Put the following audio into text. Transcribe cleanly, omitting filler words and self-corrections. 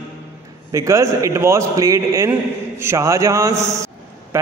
Because it was played in Shah Jahan's.